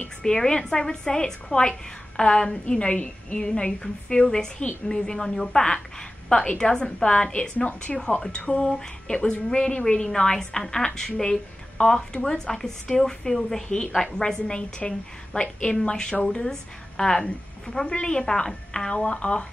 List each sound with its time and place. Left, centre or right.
0.2 s a woman's voice: centre
7.5 s a woman's voice: left